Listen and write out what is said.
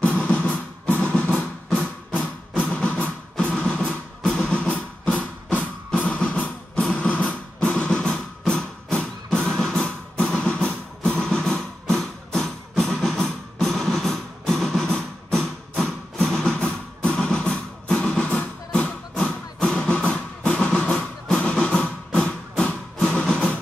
(no speech)